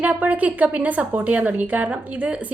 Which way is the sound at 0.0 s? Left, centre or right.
Right.